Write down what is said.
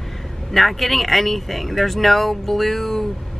Not getting anything. There's no blue.